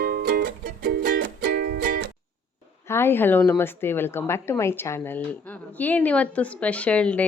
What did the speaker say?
Hi, hello, ನಮಸ್ತೆ, welcome back to my channel. ಏನಿವತ್ತು special day?